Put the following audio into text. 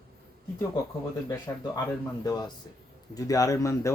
তৃতীয় কক্ষপথের ব্যাসার্ধ আর এর মান দেওয়া আছে। যদি আর এর মান দেওয়া